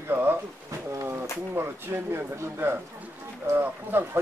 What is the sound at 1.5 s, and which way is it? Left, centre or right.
Speech, right.